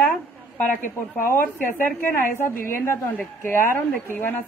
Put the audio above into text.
Para que por favor se acerquen a esas viviendas donde quedaron de que iban a